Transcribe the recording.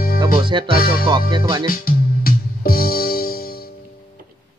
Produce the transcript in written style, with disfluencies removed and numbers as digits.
Các bộ set cho cọp nhé các bạn nhé.